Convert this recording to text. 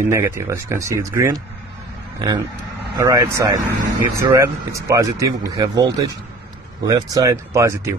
Negative. As you can see, it's green, and right side it's red, it's positive, we have voltage. Left side positive.